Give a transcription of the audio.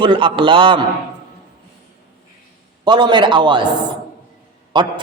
আকলাম, কলমের আওয়াজ। অর্থাৎ।